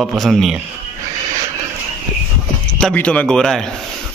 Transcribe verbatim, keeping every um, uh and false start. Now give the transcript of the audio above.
पसंद नहीं है, तभी तो मैं गोरा है।